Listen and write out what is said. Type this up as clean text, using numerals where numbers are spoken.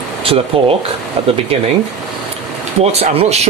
To the pork at the beginning. But I'm not sure.